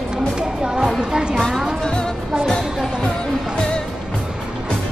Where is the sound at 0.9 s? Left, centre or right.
Centre.